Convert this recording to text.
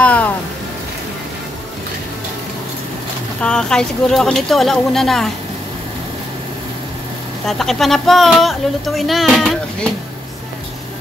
Makakakain siguro ako nito, alauna na. Tatakipan na po, lulutuin na. Asin.